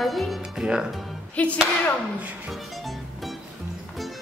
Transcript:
Are we? Yeah. He cheated on me.